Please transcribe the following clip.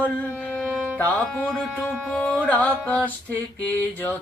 টাপুর টুপুর আকাশ থেকে।